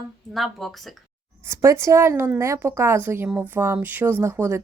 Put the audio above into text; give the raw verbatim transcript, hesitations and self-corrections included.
на боксик. Спеціально не показуємо вам, що знаходиться.